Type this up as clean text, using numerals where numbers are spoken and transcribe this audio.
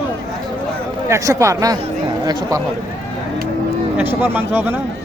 100 পার না? হ্যাঁ, 100 পার হবে। 100 পার মাংস হবে না?